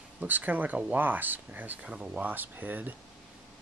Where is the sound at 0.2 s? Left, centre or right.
Centre.